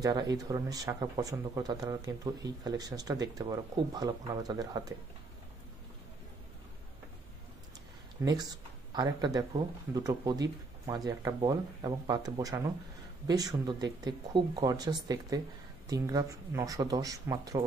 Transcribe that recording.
যারা এই ধরনের শাখা পছন্দ করে তারা কিন্তু এই কালেকশনসটা দেখতে পারো, খুব ভালো মানাবে তাদের হাতে। নেক্সট আরেকটা দেখো, দুটো প্রদীপ, মাঝে একটা বল এবং পাতে বসানো, বেশ সুন্দর দেখতে, খুব গর্জাস দেখতে। 3 গ্রাম 910 মাত্র।